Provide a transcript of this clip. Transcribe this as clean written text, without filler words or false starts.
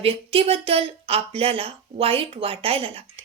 व्यक्तीबद्दल आपल्याला वाईट वाटायला लागते.